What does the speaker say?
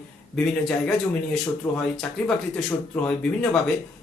বিভিন্ন জায়গা জমি নিয়ে শত্রু হয়, চাকরি বাকরিতে শত্রু হয়, বিভিন্নভাবে।